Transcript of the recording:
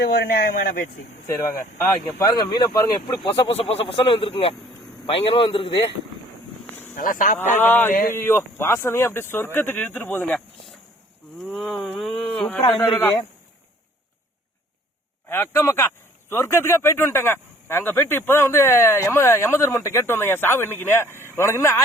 ஒரு நியாயமான பேச்சு. சரி வாங்க. இங்க பாருங்க, மீனை பாருங்க, எப்படி பொச பொச பொச பொசன்னு வந்திருக்குங்க. பயங்கரமா வந்திருக்குது. நல்லா சாப்பிட்டா இருக்கு மீனு. ஐயோ, வாசனையே அப்படியே சொர்க்கத்துக்கு இழுத்துட்டு போகுதுங்க. சூப்பரா வந்திருக்கு. அக்கா மக்கா சொர்க்கத்துக்கே போயிட்டு வந்துட்டாங்க. அங்க போயிட்டு இப்பதான் வந்து யம தர்மன்ட்ட கேட்டு வந்தேங்க, சாவு என்னைக்குன்னு. உனக்கு இன்னும்.